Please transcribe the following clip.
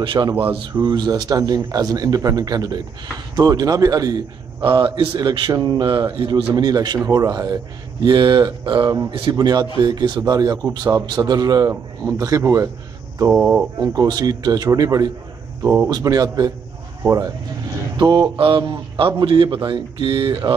Shahnawaz, who's standing as an independent candidate. तो जनाब अली, इस इलेक्शन, ये जो ज़मीनी इलेक्शन हो रहा है, ये इसी बुनियाद पे कि सरदार याकूब साहब सदर मुंतखब हुए तो उनको सीट छोड़नी पड़ी, तो उस बुनियाद पे हो रहा है। तो आप मुझे ये बताएं कि